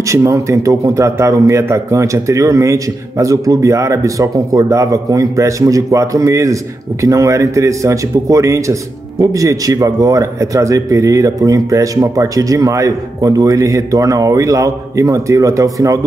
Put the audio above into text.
O Timão tentou contratar o meia-atacante anteriormente, mas o clube árabe só concordava com um empréstimo de 4 meses, o que não era interessante para o Corinthians. O objetivo agora é trazer Pereira por um empréstimo a partir de maio, quando ele retorna ao Al Hilal, e mantê-lo até o final do